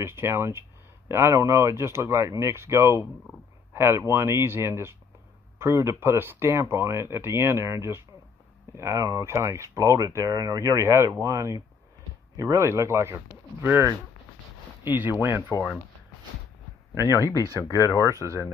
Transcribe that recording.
Challenge. I don't know, it just looked like Knicks Go had it won easy and just proved to put a stamp on it at the end there and just, I don't know, kind of exploded there. And he already had it won. He really looked like a very easy win for him. And, you know, he beat some good horses in